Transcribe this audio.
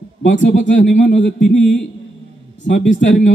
Baksa baksa hinwi mano je tini 26 tarikh no.